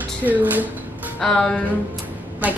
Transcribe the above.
To my